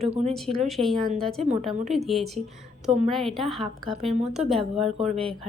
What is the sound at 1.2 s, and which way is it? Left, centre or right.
Speech, centre.